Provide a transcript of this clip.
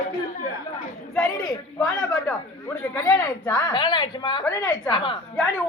சரிடி, போனா பாட்டோம். உனக்கு கல்யாணம் ஆயிடுச்சா? கல்யாணம் ஆயிடுச்சுமா. கல்யாணம் ஆயிடுச்சா? ஆமா. ஏன்டி?